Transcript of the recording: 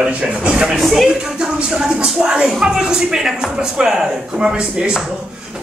Dicendo praticamente. Sì, per carità, non mi sgamate Pasquale! Ma vuoi così bene a questo Pasquale? Come a me stesso.